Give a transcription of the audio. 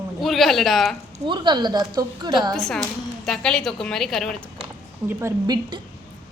ஊறுகாய் இல்லடா. ஊறுகாய் இல்லடா, தொக்குடா. தொக்கு சாம். தக்காளி தொக்கு மாதிரி கருவாடு தொக்கு. இங்கே பாரு, பிட்டு.